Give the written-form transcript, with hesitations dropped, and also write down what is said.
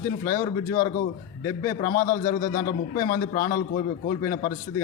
Flyover bridge వరకు 70 ప్రమాదాలు జరుగుతాయి. దాంట్లో 30 మంది ప్రాణాలు కోల్పోయిన పరిస్థితి.